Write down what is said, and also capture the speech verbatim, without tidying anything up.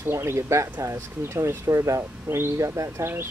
Wanting to get baptized. Can you tell me a story about when you got baptized?